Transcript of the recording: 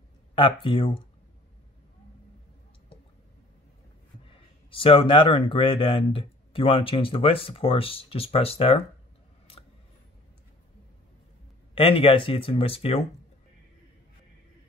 App view. So now they're in grid, and if you want to change the list, of course, just press there. And you guys see it's in list view.